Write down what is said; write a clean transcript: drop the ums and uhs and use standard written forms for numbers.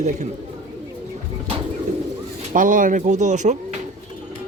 দেখেন পাল্লা লাইনের কবুতর দর্শক।